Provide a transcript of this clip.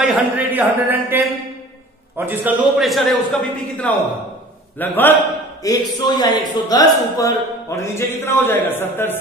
100 या 110। और जिसका लो प्रेशर है उसका बीपी कितना होगा? लगभग 100 या 110 ऊपर, और नीचे कितना हो जाएगा? 70।